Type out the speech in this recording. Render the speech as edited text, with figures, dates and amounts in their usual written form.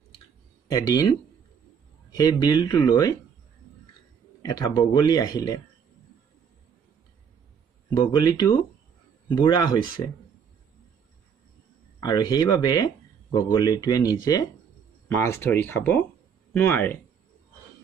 এদিন সেই বিলটোলৈ এটা বগলী আহিলে। বগলীটো বুঢ়া হৈছে আৰু সেইবাবে বগলীটোৱে নিজে মাছ ধৰি খাব নোৱাৰে।